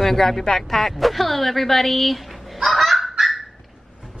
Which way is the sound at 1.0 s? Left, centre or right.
Centre.